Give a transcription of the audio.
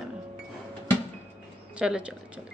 चलो चलो चलो।